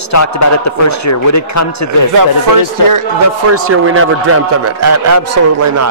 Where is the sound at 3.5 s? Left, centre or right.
Right.